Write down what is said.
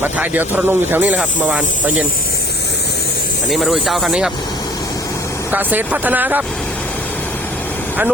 มาถ่ายเดี๋ยวทรนงอยู่แถวนี้แหละครับเมื่อวานตอนเย็น อันนี้มาดูอีกเจ้าคันนี้ครับ เกษตรพัฒนาครับ